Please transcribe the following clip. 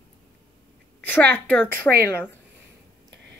Tractor trailer.